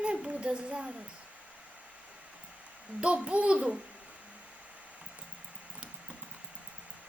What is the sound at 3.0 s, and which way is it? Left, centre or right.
Speech, right.